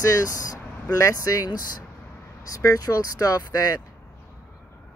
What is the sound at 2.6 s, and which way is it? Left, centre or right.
Speech, left.